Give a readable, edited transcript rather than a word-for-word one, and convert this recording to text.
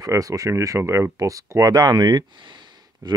FS80L poskładany,